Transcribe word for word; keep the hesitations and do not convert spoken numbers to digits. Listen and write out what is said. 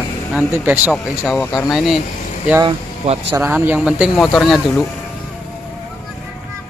Nanti besok insya Allah, karena ini ya buat serahan, yang penting motornya dulu.